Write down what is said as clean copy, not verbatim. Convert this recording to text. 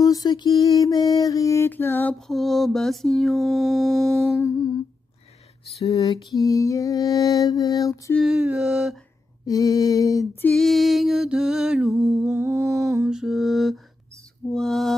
Ce qui mérite l'approbation, ce qui est vertueux et digne de louange, soit.